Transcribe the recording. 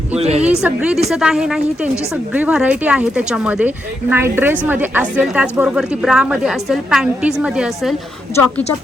इथे ही सगळी दिसत आहे ना, ही त्यांची सगळी व्हरायटी आहे. त्याच्यामध्ये नाईट ड्रेसमध्ये असेल, त्याचबरोबर ती ब्रामध्ये असेल, पॅन्टीजमध्ये असेल, जॉकीच्या.